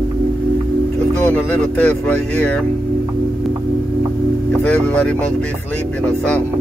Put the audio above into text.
Just doing a little test right here. If everybody must be sleeping or something.